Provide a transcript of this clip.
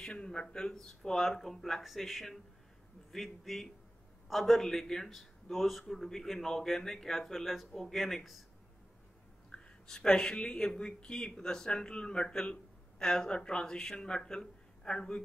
Metals for complexation with the other ligands, those could be inorganic as well as organics, especially if we keep the central metal as a transition metal and we